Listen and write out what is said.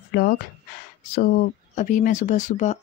vlog. So अभी मैं सुबह सुबह।